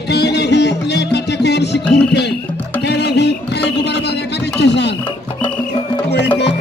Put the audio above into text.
Kayragu le kate koor si kurpe kayragu kayragu barabare kate cosaan. Moy ko.